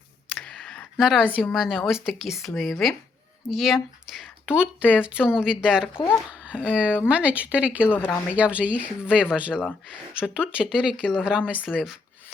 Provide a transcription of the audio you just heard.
Наразі в мене ось такі сливи є. Тут в цьому відерку в мене 4 кілограми, я вже їх виважила, що тут 4 кілограми слив.